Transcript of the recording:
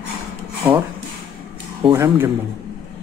और Hohem gimbal.